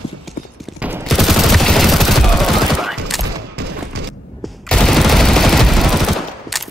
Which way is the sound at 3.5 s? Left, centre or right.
Right.